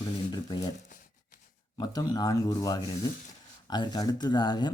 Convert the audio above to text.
என்று பெயர். மொத்தம் 4 உருவாகிறது. அதற்கு அடுத்ததாக.